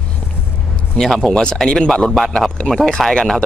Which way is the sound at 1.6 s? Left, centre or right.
Centre.